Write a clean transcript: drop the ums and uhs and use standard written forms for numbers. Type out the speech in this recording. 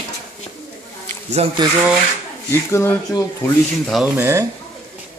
이 상태에서 이 끈을 쭉 돌리신 다음에.